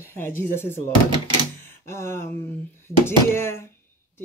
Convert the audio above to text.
Jesus is Lord. Dear.